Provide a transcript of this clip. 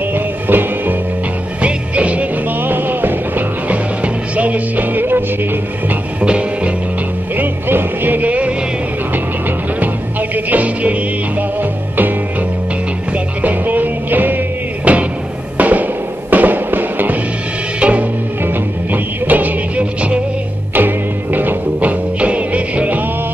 Vydržet má, zavři ty oči, ruku mě dej, a když tě líbám, tak nekoukej. Tvý oči, děvče, měl bych rád.